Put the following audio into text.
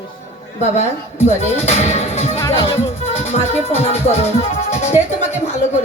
বাবা গণেশ, যাও, মাকে প্রণাম করো, সে তোমাকে ভালো করে।